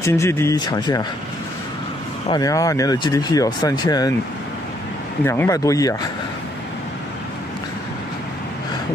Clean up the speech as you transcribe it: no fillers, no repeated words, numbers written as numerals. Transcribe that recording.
经济第一强县啊，2022年的 GDP 有3200多亿啊。